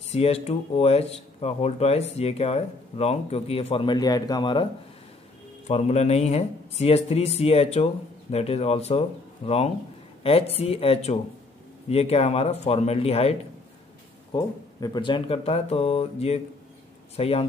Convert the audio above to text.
CH2OH का whole twice, ये क्या है, रॉन्ग, क्योंकि ये फॉर्मेल्डिहाइड का हमारा फॉर्मूला नहीं है। CH3CHO that is also wrong. HCHO ये क्या है हमारा फॉर्मेल्डिहाइड को रिप्रेजेंट करता है, तो ये सही आंसर।